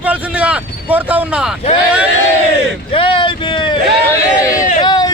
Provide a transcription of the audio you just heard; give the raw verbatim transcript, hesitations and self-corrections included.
కోరుతా ఉన్నా. జై భీమ్.